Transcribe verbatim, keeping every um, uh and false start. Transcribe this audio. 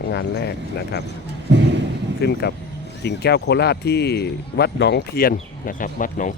งานแรกนะครับ ขึ้นกับกิ่งแก้วโคราชที่วัดหนองเพียนนะครับ วัดหนอง